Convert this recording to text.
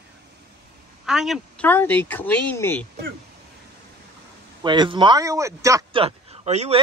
I am dirty, clean me. Wait, is Mario with Duck Duck? Are you